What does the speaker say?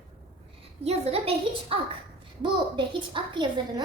Yazarı Behiç Ak. Bu Behiç Ak yazarının